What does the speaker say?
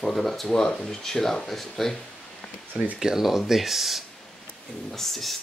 Before I go back to work and just chill out basically. So I need to get a lot of this in my system.